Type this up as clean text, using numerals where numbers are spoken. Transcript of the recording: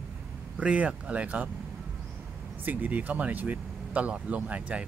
เรียกอะไรครับ สิ่งดีๆเข้ามาในชีวิตตลอดลมหายใจ